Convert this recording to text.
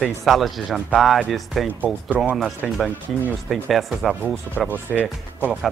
Tem salas de jantares, tem poltronas, tem banquinhos, tem peças avulso para você colocar.